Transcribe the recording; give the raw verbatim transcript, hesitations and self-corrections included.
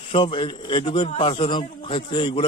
সব এডুকেট পার্সনের ক্ষেত্রে এগুলো।